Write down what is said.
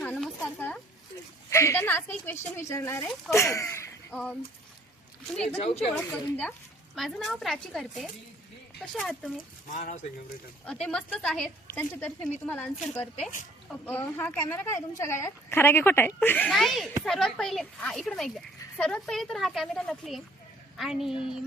हा, नमस्कार करा. मी त्यांना आज काही क्वेश्चन विचारणार आहे. तुम्ही एकदा तुमची ओळख करून द्या. माझं नाव प्राची करते. कसे आहात तुम्ही? ते मस्तच आहेत. त्यांच्यातर्फे मी तुम्हाला आन्सर करते. हा कॅमेरा काय तुमच्या गळ्यात? खरा की खोटा आहे? नाही, सर्वात पहिले इकडे नाही, सर्वात पहिले तर हा कॅमेरा नकली आहे आणि.